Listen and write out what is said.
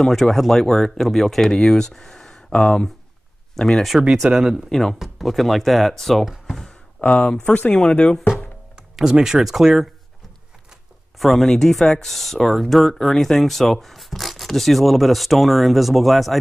Similar to a headlight where it'll be okay to use. I mean, it sure beats it ended, you know, looking like that. So first thing you want to do is make sure it's clear from any defects or dirt or anything. So just use a little bit of Stoner Invisible Glass. I